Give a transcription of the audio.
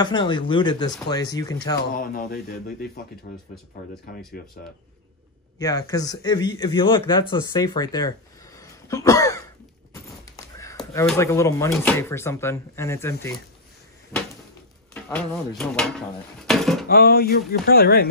Definitely looted this place, you can tell. Oh, no, they did. They fucking tore this place apart. That kind of makes me upset. Yeah, because if you look, that's a safe right there. That was like a little money safe or something, and it's empty. I don't know. There's no lock on it. Oh, you're probably right.